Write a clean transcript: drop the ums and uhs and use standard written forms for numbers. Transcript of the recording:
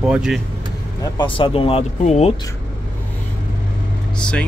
Pode, né, passar de um lado para o outro sem